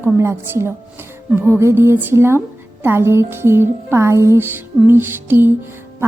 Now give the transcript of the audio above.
লাগছিল। ভোগে দিয়েছিলাম তালের ক্ষীর, পায়েস, মিষ্টি।